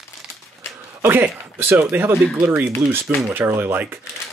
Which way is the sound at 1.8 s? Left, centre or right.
Right.